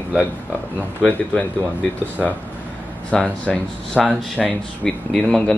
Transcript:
Vlog ng 2021 dito sa Sunshine Suite. Hindi naman ganun.